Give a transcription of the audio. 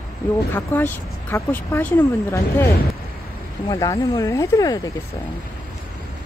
요거 갖고 싶어 하시는 분들한테 정말 나눔을 해드려야 되겠어요.